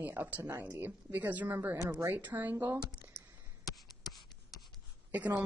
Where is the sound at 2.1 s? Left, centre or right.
Right.